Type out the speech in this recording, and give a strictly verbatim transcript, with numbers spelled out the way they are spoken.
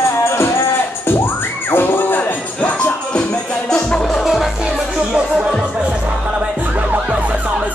Watch out.